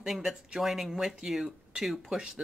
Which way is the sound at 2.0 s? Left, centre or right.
Right.